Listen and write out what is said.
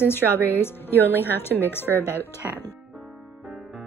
And strawberries, you only have to mix for about 10.